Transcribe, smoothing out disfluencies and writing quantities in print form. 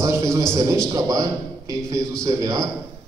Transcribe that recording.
Fez um excelente trabalho, quem fez o CVA.